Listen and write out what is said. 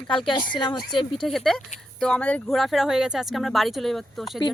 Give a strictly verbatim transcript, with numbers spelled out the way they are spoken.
কালকে আসছিলাম হচ্ছে পিঠে খেতে, তো আমাদের ঘোরাফেরা হয়ে গেছে, আজকে আমরা বাড়ি চলে যাবো। তো।